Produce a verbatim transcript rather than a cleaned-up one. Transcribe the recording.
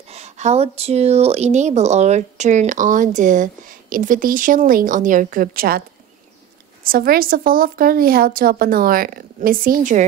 How to enable or turn on the invitation link on your group chat. So first of all, of course, we have to open our Messenger.